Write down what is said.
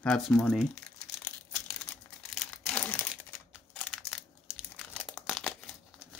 That's money.